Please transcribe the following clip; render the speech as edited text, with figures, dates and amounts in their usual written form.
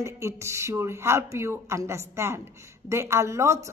It should help you understand. There are lots